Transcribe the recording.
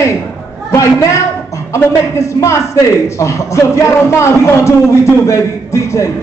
Right now, I'm gonna make this my stage. So if y'all don't mind, we gonna do what we do, baby. DJ.